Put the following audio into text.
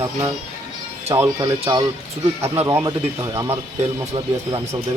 আপনার চাউল খেলে চাউল শুধু আপনার র মেটেরিয়াল দিতে হয়, আমার তেল মশলা পেঁয়াজ ফেঁয়াজ আমি সব দেবে।